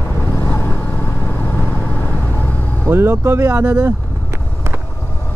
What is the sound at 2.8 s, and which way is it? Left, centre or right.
Speech, right.